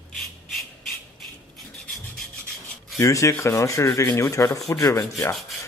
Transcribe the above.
有一些可能是这个牛条的肤质问题啊。